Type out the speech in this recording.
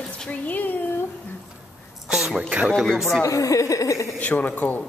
It's for you. Oh my God, look at Lucy. She wanna call.